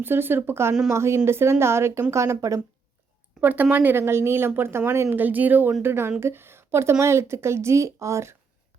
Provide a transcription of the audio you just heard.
சுறுசுறுப்பு காரணமாக இன்று சிறந்த ஆரோக்கியம் காணப்படும். பொருத்தமான நிறங்கள் நீலம். பொருத்தமான எண்கள் 0, 1, 4. பொருத்தமான எழுத்துக்கள் GR.